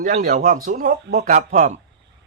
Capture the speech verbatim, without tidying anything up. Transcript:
อย่างเดียวพร้อมศูนย์หกบ่กลับพร้อม